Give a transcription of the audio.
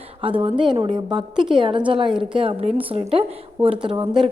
அது வந்து என்னுடைய பக்திக்கு இடைஞ்சலாக இருக்குது அப்படின்னு சொல்லிட்டு ஒருத்தர்.